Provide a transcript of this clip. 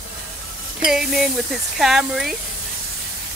Came in with his Camry.